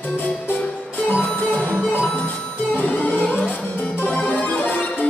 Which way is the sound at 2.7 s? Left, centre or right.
Left.